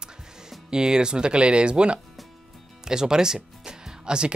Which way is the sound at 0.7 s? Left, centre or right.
Centre.